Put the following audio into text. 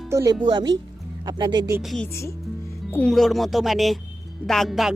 তো লেবু আমি আপনাদের দেখিয়েছি, কুমড়োর মতো মানে দাগ দাগ।